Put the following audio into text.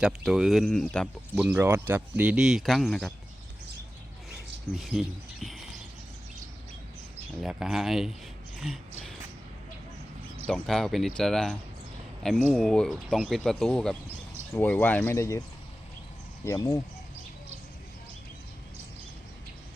จับตัวอื่นจับบุญรอดจับดีดีครั้งนะครับ มี แล้วก็ให้ ต้องข้าวเป็นอิสระ ไอ้หมู่ต้องปิดประตูกับโวยวายไม่ได้ยึด เหี่ยหมู่